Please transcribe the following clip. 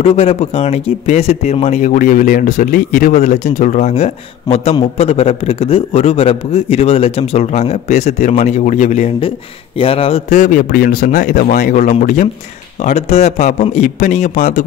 ஒரு பரப்பு காணிக்கு பேசி தீர்மானிக்கக்கூடிய விலை என்று சொல்லி 20 லட்சம் சொல்கிறாங்க. மொத்தம் 30 பரப்பு இருக்குது. ஒரு பரப்புக்கு 20 லட்சம் சொல்கிறாங்க. பேசி தீர்மானிக்கக்கூடிய விலை என்று. யாராவது தேவை அப்படின்னு சொன்னால் இதை வாங்கிக் கொள்ள முடியும். அடுத்ததை பார்ப்போம். இப்போ நீங்கள் பார்த்து